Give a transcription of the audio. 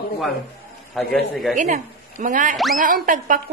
Hi guys, hi guys. Ina, mga untag.